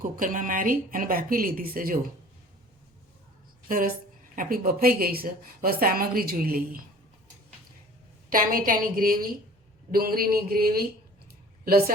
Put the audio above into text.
કુકરમાં મારી અને બાફી લીધી છે. જો, સરસ આપણી બફાઈ ગઈ છે. હવે સામગ્રી જોઈ લઈએ. ટામેટાની ગ્રેવી, ડુંગળીની ગ્રેવી, લસણ.